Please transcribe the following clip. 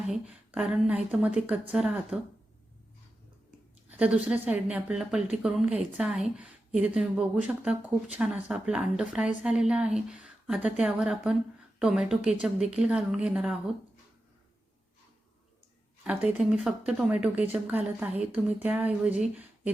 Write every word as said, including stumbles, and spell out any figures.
आहे, कारण नाही तर मग ते कच्चं राहतं. आता दुसऱ्या साईडने आपल्याला पलटी करून घ्यायचं आहे. इथे तुम्ही बघू शकता, खूप छान असं आपलं अंड फ्राय झालेलं आहे. आता त्यावर आपण टोमॅटो केचप देखील घालून घेणार आहोत. आता इथे मी फक्त टोमॅटो केचप घालत आहे, तुम्ही त्याऐवजी.